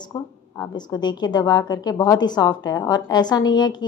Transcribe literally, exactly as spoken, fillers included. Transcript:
इसको आप इसको देखिए दबा करके बहुत ही सॉफ्ट है और ऐसा नहीं है कि।